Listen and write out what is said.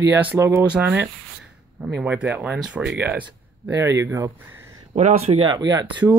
logos on it. Let me wipe that lens for you guys. There you go. What else we got? We got two